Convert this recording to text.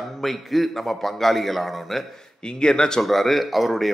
நன்மைக்கு நம்ம பங்காளிகளானோன்னு. இங்க என்ன சொல்றாரு? அவருடைய